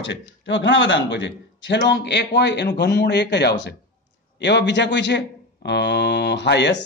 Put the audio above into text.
છે. તો ઘણા બધા અંકો છે. છેલ્લો અંક 1 હોય એનું ઘનમૂળ 1 જ આવશે. એવા બીજા કોઈ છે? હા, યસ.